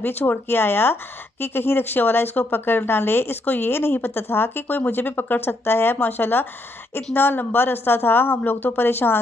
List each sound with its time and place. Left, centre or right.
0.0 s a woman's voice: left